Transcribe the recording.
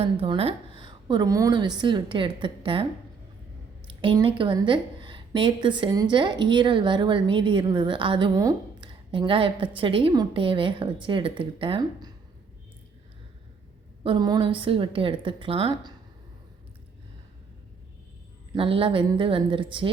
வந்தோடனே ஒரு 3 விசில் விட்டு எடுத்துக்கிட்டேன். இன்றைக்கி வந்து நேற்று செஞ்ச ஈரல் வறுவல் மீதி இருந்தது, அதுவும் வெங்காய பச்சடி முட்டையை வேக வச்சு எடுத்துக்கிட்டேன். ஒரு 3 விசில் விட்டு எடுத்துக்கலாம். நல்லா வெந்து வந்துருச்சு.